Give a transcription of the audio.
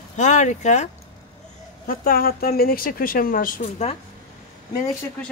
Harika. Hatta menekşe köşem var şurada. Menekşe köşem.